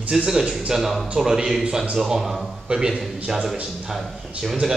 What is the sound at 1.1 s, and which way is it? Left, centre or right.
Speech, centre.